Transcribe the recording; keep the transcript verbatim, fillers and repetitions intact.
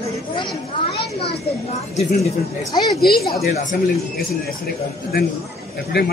Different different places. They'll assemble in place in yesterday. Then today.